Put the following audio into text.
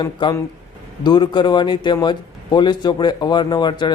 કામ દૂર કરવાની તેમજ પોલીસ ચોપડે અવારનવાર ચડેલ.